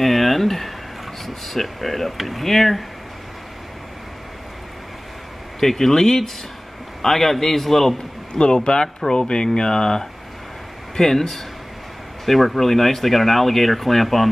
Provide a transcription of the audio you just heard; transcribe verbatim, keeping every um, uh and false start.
And this will sit right up in here. Take your leads. I got these little little back probing uh, pins. They work really nice. They got an alligator clamp on.